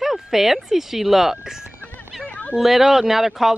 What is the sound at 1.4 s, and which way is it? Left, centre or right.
Speech, centre.